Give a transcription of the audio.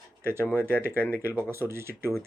त्याच्यामुळे त्या ठिकाणी देखील बकासूरची चिठ्ठी होती.